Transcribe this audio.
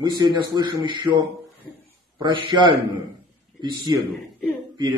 Мы сегодня слышим еще прощальную беседу перед.